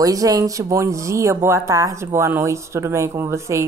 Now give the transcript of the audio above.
Oi, gente, bom dia, boa tarde, boa noite, tudo bem com vocês?